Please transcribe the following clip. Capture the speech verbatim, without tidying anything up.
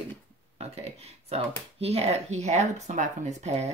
Okay, so he had he had somebody from his past.